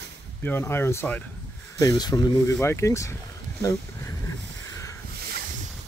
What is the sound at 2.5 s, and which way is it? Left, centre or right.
Speech, left.